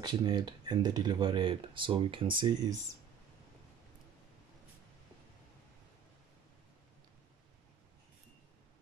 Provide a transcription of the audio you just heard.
Suction head and the delivery head. So we can say is.